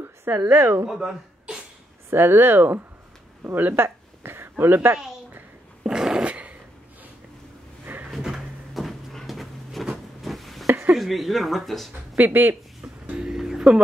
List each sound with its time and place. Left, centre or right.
0.2 s a woman's voice: right
0.8 s speech: centre
2.0 s speech: right
5.9 s dog: centre
6.2 s a sound: right
7.8 s drawer open or close: right
8.2 s a sound: centre
11.0 s speech: centre
12.2 s speech: right
13.0 s music: centre